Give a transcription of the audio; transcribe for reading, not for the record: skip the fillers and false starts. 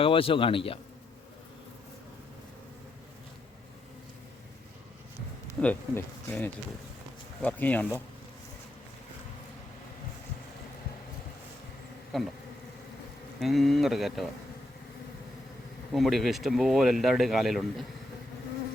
വശവും കാണിക്കാം. അതെ അതെ, തേനീച്ച വർക്കിംഗ് ഉണ്ടോ? കണ്ടോ, ഭയങ്കര കയറ്റമാണ്. പൂമ്പൊടിയൊക്കെ ഇഷ്ടംപോലെ എല്ലാവരുടെയും കാലിലുണ്ട്.